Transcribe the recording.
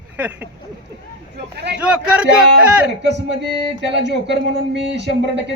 Joker. त्या circus मध्ये त्याला जोकर म्हणून मी 100%.